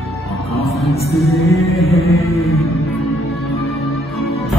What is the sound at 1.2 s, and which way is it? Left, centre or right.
Music, centre.